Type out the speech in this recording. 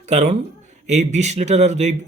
কারণ এই 20 লিটার আর